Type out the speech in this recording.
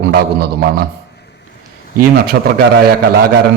ഉണ്ടാകുന്നതുമാണ്. ഈ നക്ഷത്രക്കാരായ കലാകാരൻ.